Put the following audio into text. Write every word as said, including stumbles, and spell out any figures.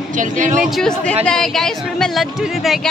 Free में juice देता है गाइस, फ्री में लड्डू देता है।